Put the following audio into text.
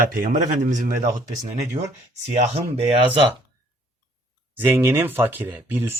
Peygamber Efendimizin veda hutbesinde ne diyor? Siyahın beyaza, zenginin fakire bir